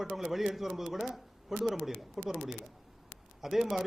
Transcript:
வெளியே எடுத்து வரும்போது கூட கொண்டு வர முடியல. அதே மாதிரி.